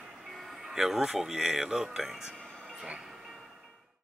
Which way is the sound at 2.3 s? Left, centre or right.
Left.